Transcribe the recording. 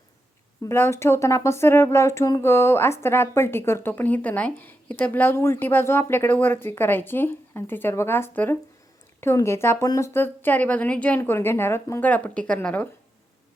Blouse ठेवताना आपण सरळ ब्लाऊज ठेवून अस्तर आत पलटी करतो, पण इथं नाही. इथं ब्लाऊज उलटी बाजू आपल्याकडे वरती करायची आणि त्याच्यावर बघा अस्तर ठेवून घ्यायचं. आपण नुसतं चारी बाजूने जॉईन करून घेणार आहोत, मग गळापट्टी करणार आहोत.